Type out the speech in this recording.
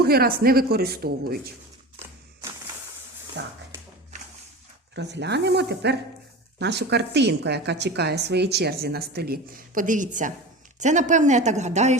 Другий раз не використовують. Так. Розглянемо тепер нашу картинку, яка чекає своєї черзі на столі. Подивіться, це, напевне, я так гадаю,